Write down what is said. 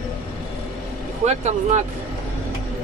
И хуяк там знак.